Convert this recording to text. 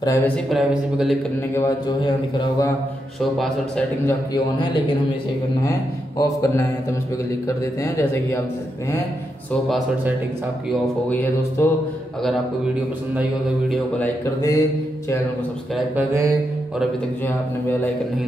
Privacy पे click करने के बाद जो है यहाँ दिख रहा होगा show password setting जो आपकी ऑन है, लेकिन हमें इसे करना है ऑफ करना है, तो हम इस पर क्लिक कर देते हैं। जैसे कि आप देख सकते हैं show password settings आपकी ऑफ हो गई है। दोस्तों अगर आपको वीडियो पसंद आई हो तो वीडियो को लाइक कर दें, चैनल को सब्सक्राइब कर दें और अभी तक जो है आपने बेल आइकन नहीं।